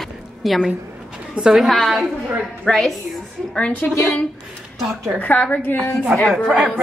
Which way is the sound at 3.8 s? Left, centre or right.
Left.